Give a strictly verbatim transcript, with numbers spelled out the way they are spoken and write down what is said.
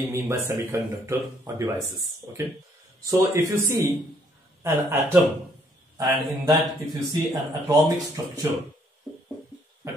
Mean by semiconductor or devices. Okay, so if you see an atom, and in that if you see an atomic structure,